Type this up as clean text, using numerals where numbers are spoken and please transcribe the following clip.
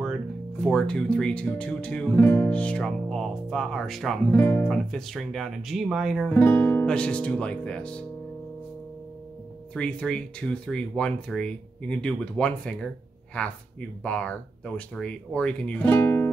4, 2, 3, 2, 2, 2, strum all five, or strum from the fifth string down in G minor. Let's just do like this. 3, 3, 2, 3, 1, 3. You can do with one finger, half you bar those three, or you can use.